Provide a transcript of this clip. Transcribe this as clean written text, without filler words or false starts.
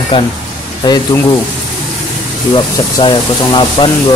Kan saya tunggu di WhatsApp saya 08.